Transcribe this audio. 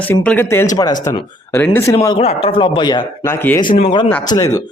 Simple గా తేల్చి పడేస్తాను. రెండు సినిమాలు కూడా అట్టర్ ఫ్లాప్ అయ్యా. నాకు ఏ సినిమా కూడా నచ్చలేదు.